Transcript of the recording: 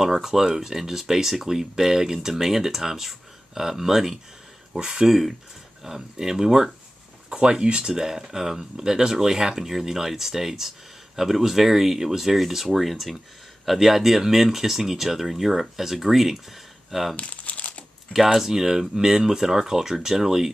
On our clothes and just basically beg and demand at times money or food. And we weren't quite used to that. That doesn't really happen here in the United States, but it was very disorienting. The idea of men kissing each other in Europe as a greeting. Guys, men within our culture generally